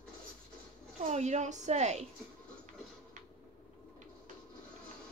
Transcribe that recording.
Oh, you don't say.